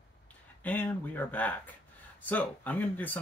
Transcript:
And we are back. So I'm going to do some